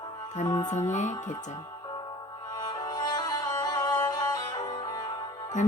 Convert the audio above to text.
감성의 계절.